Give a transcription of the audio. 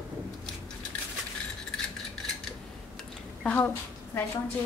然后来装这。